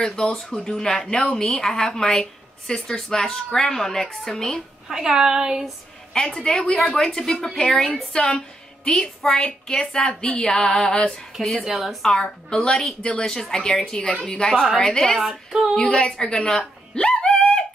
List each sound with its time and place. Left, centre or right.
0.0 s a woman's voice: centre
4.8 s speech: centre
6.1 s a woman's voice: centre
11.3 s a woman's voice: centre
11.6 s speech: centre
12.1 s a woman's voice: centre
15.1 s speech: centre
15.7 s a woman's voice: centre
16.4 s a sound: centre